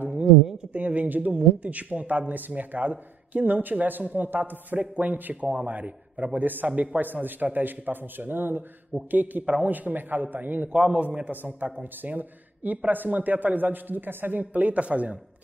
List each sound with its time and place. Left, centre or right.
0.7 s a man's voice: right
5.3 s speech: right
6.3 s a man's voice: right
6.7 s a man's voice: right
7.0 s a man's voice: right
9.1 s a man's voice: right
10.7 s a man's voice: right
11.2 s a man's voice: right
14.4 s speech: right